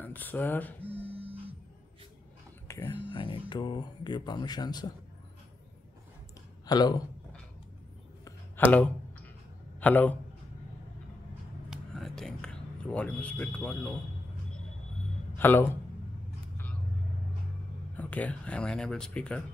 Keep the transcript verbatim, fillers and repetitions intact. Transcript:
Answer. Okay, I need to give permissions. Hello, hello, hello. I think the volume is a bit low. Hello. Okay, I am enabled speaker.